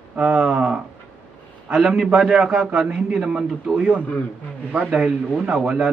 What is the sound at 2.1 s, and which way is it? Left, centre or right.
A man's voice, right.